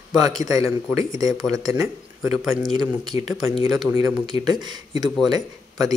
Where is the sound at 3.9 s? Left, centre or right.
Centre.